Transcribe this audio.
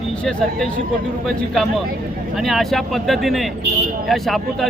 387 कोटी रुपयाची कामं आणि अशा पद्धतीने या शहापूर.